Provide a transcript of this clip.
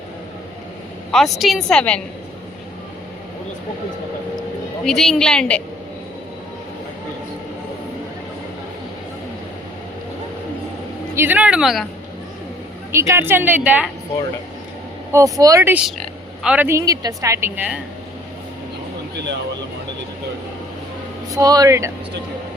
Austin 7. ಇದು England. ಇದು ನೋಡು ಮಗ, ಈ ಕಾರ್ ಚಂದ ಇದ್ದ. ಫೋರ್ಡ್. ಓ, ಫೋರ್ಡ್. ಇಷ್ಟ ಅವರದ್ದು ಹಿಂಗಿತ್ತ ಸ್ಟಾರ್ಟಿಂಗ್. ಅಂತಿಲ್ಲ, ಯಾವೆಲ್ಲ ಮಾಡಲ್ ಇತ್ತು. ಫೋರ್ಡ್.